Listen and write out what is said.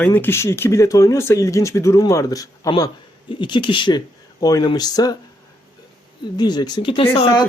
Aynı kişi iki bilet oynuyorsa ilginç bir durum vardır. Ama iki kişi oynamışsa diyeceksin ki tesadüf.